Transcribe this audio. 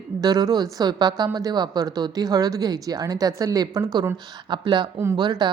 दररोज स्वयंपाकामध्ये वापरतो ती हळद घ्यायची आणि त्याचं लेपन करून आपला उंबरठा.